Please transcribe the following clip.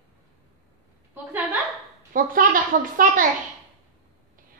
فوق سطح؟ فوق سطح، فوق السطح.